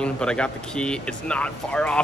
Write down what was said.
But I got the key. It's not far off.